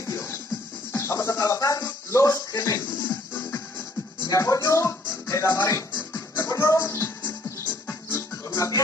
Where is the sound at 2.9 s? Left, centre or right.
Left.